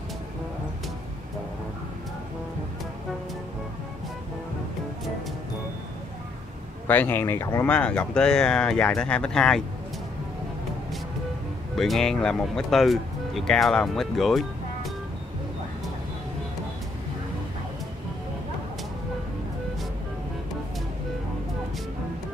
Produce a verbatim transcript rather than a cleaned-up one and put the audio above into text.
Khoang hàng này rộng lắm á, rộng tới dài tới hai mét hai, bề ngang là một mét tư, chiều cao là một mét rưỡi.